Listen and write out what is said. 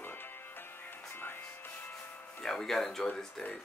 Look, it's nice. Yeah, we gotta enjoy this day.